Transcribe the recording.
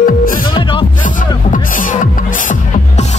Take the lid off.